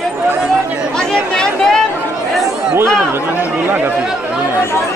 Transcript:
बोल बोला काफी।